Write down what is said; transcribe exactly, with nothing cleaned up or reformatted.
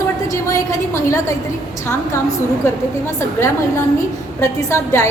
वाटतं जेव्हा एखादी महिला काहीतरी छान काम सुरू करते तेव्हा सगळ्या महिलांनी प्रतिसाद द्यायला.